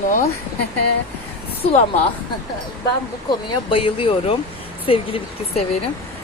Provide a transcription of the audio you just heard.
Sulama. Ben bu konuya bayılıyorum sevgili bitki severim.